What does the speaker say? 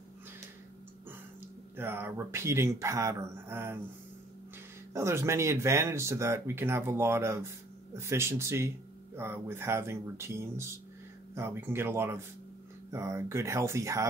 Repeating pattern. And now there's many advantages to that. We can have a lot of efficiency with having routines. We can get a lot of good, healthy habits.